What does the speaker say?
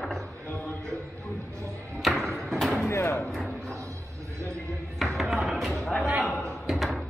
No.